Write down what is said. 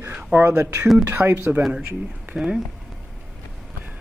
Are the two types of energy, okay?